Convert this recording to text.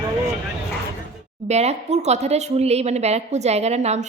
ব্যারাকপুর কথাটা শুনলেই, মানে ব্যারাকপুর জায়গাটার নাম।